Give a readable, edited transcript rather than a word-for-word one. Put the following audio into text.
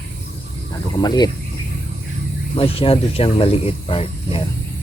Masyado ka maliit. Masyado siyang maliit, partner.